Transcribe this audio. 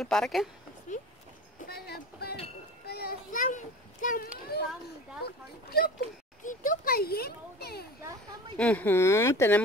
El parque. Sí. Para poquito caliente. Tenemos.